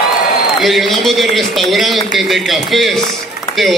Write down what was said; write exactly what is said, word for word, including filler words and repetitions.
Lo llenamos de restaurantes, de cafés, de